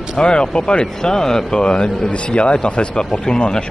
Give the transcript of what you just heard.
Ah ouais, alors pour parler de ça, des cigarettes, en fait, c'est pas pour tout le monde, hein.